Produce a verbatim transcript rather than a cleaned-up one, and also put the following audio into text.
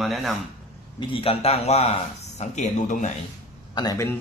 มาแนะนำ วิธีการตั้งว่าสังเกตดูตรงไหน อันไหนเป็น